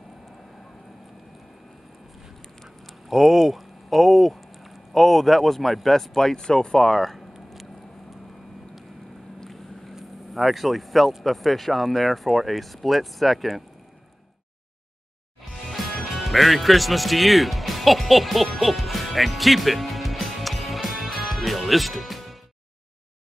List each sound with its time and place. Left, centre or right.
3.1 s speech: centre
6.1 s speech: centre
10.3 s speech: centre
15.5 s music: centre